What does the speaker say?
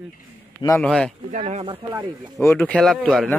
না নহয়? অ, এইটো খেলাৰটো আৰু না।